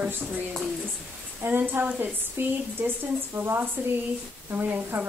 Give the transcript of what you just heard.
First three of these. And then tell if it's speed, distance, velocity, and we didn't cover.